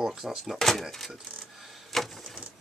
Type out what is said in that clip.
Because that's not connected.